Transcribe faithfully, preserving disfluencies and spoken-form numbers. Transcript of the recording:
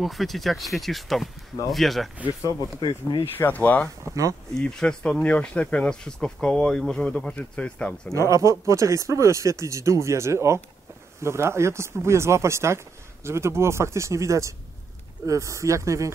Uchwycić, jak świecisz w tą No. wieżę. Wiesz co, bo tutaj jest mniej światła No. i przez to nie oślepia nas wszystko w koło i możemy dopatrzyć, co jest tam, co nie? No a po, poczekaj, spróbuj oświetlić dół wieży, o. Dobra, a ja to spróbuję złapać tak, żeby to było faktycznie widać w jak największym.